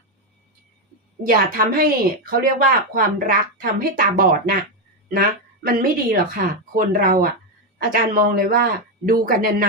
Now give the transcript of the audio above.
อย่าทำให้เขาเรียกว่าความรักทำให้ตาบอดนะมันไม่ดีหรอกค่ะ คนเราอ่ะ อาจารย์มองเลยว่าดูกันนานๆ